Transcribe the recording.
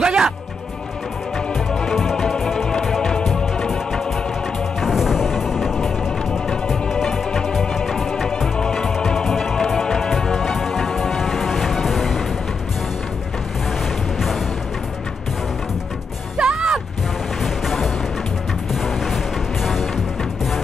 जा।